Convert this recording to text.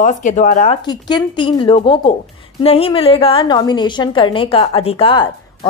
के द्वारा कि किन 3 लोगों को नहीं मिलेगा नॉमिनेशन करने का अधिकार।